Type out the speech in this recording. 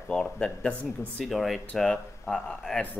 That doesn't consider it as